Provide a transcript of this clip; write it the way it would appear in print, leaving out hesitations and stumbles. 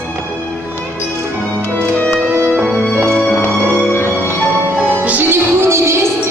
Жениху, невесте.